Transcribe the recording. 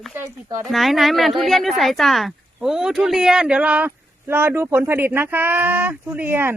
ไหนไหนแม่ทุเรียนอยู่ใส่จ้าโอ้ทุเรียนเดี๋ยวรอดูผลผลิตนะคะ ทุเรียน